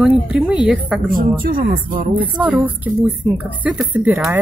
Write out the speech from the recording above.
Они прямые, я их согнула. Жемчужина Сваровски. Сваровски, бусинка. Все это собирается.